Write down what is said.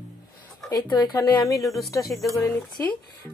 এই তো এখানে আমি লুডুসটা সিদ্ধ করে নিচ্ছি।